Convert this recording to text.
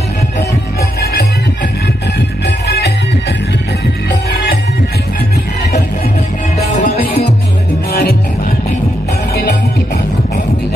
(no speech)